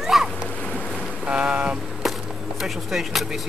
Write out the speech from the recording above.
Official station of the BC.